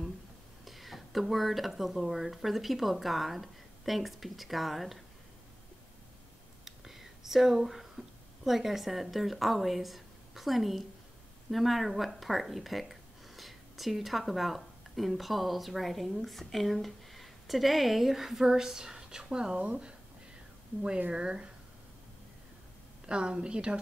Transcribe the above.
The word of the Lord for the people of God. Thanks be to God. So, like I said, there's always plenty, no matter what part you pick, to talk about in Paul's writings. And today, verse 12, where he talks